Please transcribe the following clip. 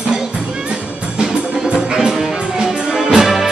(no speech)